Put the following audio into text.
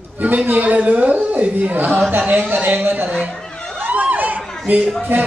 พี่ไม่มีอะไรเลยพี่ เอาจัดเองจัดเองเลยจัดเอง มีแค่